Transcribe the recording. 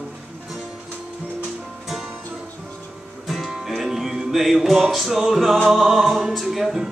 And you may walk so long together.